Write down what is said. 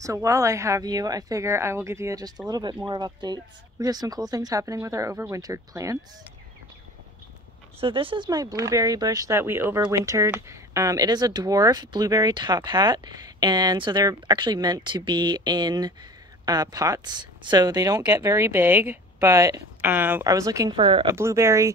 So while I have you, I figure I will give you just a little bit more of updates. We have some cool things happening with our overwintered plants. So this is my blueberry bush that we overwintered. It is a dwarf blueberry top hat, and so they're actually meant to be in pots, so they don't get very big, but I was looking for a blueberry.